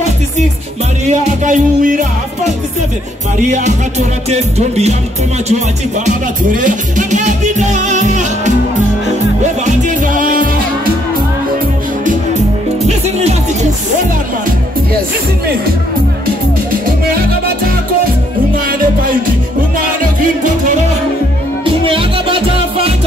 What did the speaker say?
Past 6 Maria akayuwira, 7:30 Maria akatora 10 dhombi yamukoma Jo achibva avadzorera. Akapinda wobva atenga. Listen me, last hold on, man. Yes. Listen me. Umwe akabata Coke, umwe ane pint, umwe ane green bottle, umwe akabata Fanta.